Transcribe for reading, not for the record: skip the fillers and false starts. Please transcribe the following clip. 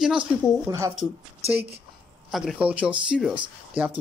Indigenous people will have to take agriculture serious. They have to.